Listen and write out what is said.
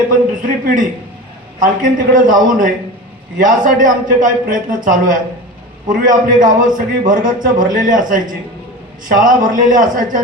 पण दुसरी पिढी आणखीन तिकडे जाऊ नये यासाठी आमचे काही प्रयत्न चालू आहेत. पूर्वी आपली गावं सगळी भरगच्च भरलेली असायची, शाळा भरलेल्या असायच्या.